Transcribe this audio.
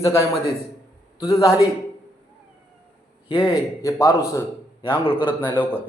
काय मध्येच तुझं झाली. हे हे पारूस हे आंघोळ करत नाही लवकर.